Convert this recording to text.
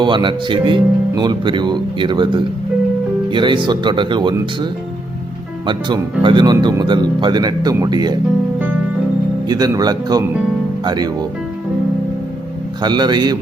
யோவான் நற்செய்தி நூல் பிரிவு 20, இறை சொற்றொடர்கள் 1 மற்றும் 11 முதல் 18 முடிய. இதன் விளக்கம் அறிவோம். கல்லறையை